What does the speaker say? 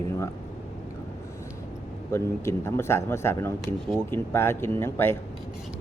พี่น้องเนาะ เพิ่นกินธรรมชาติธรรมชาติพี่น้อง กินปูกินปลากินหยังไป